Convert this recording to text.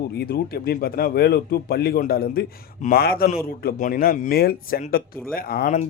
இது ரூட் எப்படின்னு பார்த்தோன்னா வேலூர் டு பள்ளிகொண்டாலேருந்து மாதனூர் ரூட்டில் போனீங்கன்னா மேல் செண்டத்தூரில் ஆனந்தி.